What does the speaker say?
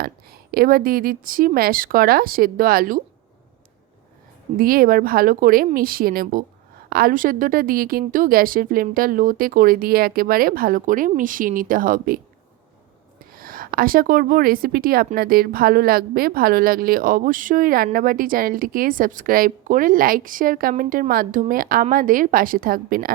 এবার দিয়ে দিচ্ছি ম্যাশ করা সেদ্ধ আলু। দিয়ে এবার ভালো করে মিশিয়ে নেব। আলু সেদ্ধটা দিয়ে কিন্তু গ্যাসের ফ্লেমটা লোতে করে দিয়ে একেবারে ভালো করে মিশিয়ে নিতে হবে। আশা করব রেসিপিটি আপনাদের ভালো লাগবে। ভালো লাগলে অবশ্যই রান্নাবাটি চ্যানেলটিকে সাবস্ক্রাইব করে লাইক, শেয়ার, কমেন্টের মাধ্যমে আমাদের পাশে থাকবেন।